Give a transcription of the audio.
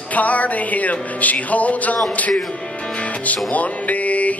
Part of him she holds on to. So one day.